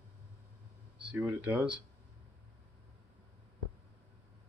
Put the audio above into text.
See what it does.